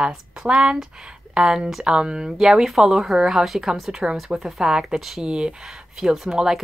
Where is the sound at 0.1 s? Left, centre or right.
Centre.